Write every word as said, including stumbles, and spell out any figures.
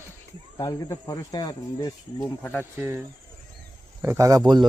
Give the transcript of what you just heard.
কালকে তো ফরেস্টার বেশ বোম ফাটাচ্ছে। ওই কাকা বললো।